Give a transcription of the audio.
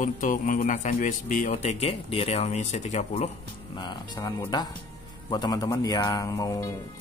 Untuk menggunakan USB OTG di Realme C30, nah sangat mudah buat teman-teman yang mau